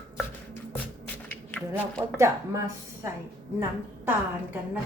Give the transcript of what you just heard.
เดี๋ยวเราก็จะมาใส่น้ำตาลกันนะ